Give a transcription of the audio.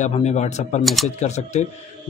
आप हमें व्हाट्सएप पर मैसेज कर सकते हैं।